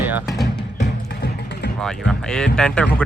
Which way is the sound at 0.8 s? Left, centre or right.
Left.